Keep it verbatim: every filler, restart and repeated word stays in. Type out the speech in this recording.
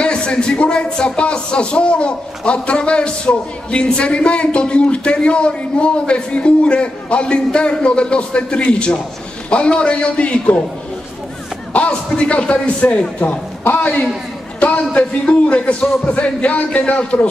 Messa in sicurezza passa solo attraverso l'inserimento di ulteriori nuove figure all'interno dell'ostetricia. Allora io dico, A S P di Caltanissetta, hai tante figure che sono presenti anche in altri